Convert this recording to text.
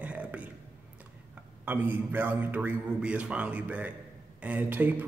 Happy. I mean, Volume 3, RWBY is finally back. And Tay.